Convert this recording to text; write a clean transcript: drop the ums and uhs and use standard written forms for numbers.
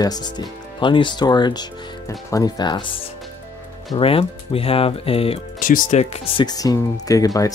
SSD. Plenty of storage and plenty fast. RAM, we have a 2-stick 16 gigabyte.